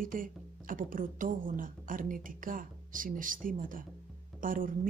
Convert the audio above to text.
Από πρωτόγωνα αρνητικά συναισθήματα, παρορμήσεις.